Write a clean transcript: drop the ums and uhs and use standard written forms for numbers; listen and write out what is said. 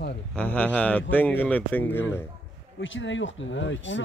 Hə, dıngılı, dıngılı. O iki dənə yoxdur. Hə, ikisi. Onu.